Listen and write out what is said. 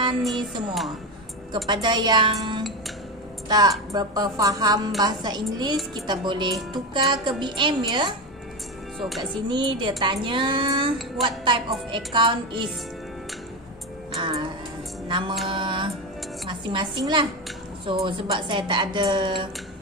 Ni semua. Kepada yang tak berapa faham bahasa Inggeris, kita boleh tukar ke BM ya. So kat sini dia tanya what type of account is, nama masing-masing lah. So sebab saya tak ada.